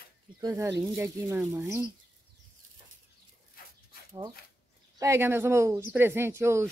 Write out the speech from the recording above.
Que coisa linda de mamãe. Ó. Pega, meus amores, de presente hoje.